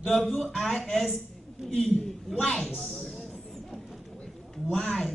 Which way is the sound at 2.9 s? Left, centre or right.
Left.